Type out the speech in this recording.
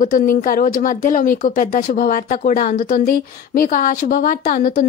ఇంకా రోజు మధ్యలో మీకు పెద్ద శుభవార్త కూడా అందుతుంది. మీకు ఆ శుభవార్త అందుతుంది.